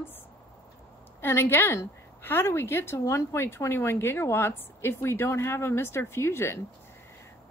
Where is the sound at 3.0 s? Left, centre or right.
Left.